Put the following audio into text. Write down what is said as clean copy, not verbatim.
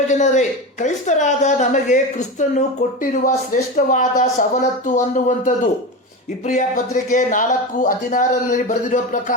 ಜನರೇ, ಕ್ರೈಸ್ತರಾದ ನಮಗೆ ಕ್ರಿಸ್ತನು ಕೊಟ್ಟಿರುವ ಶ್ರೇಷ್ಠವಾದ ಸವಲತ್ತು ಅನ್ನುವಂಥದ್ದು ಇಬ್ರಿಯ ಪತ್ರಿಕೆ 4:16ರಲ್ಲಿ ಬರೆದಿರುವ ಪ್ರಕಾರ.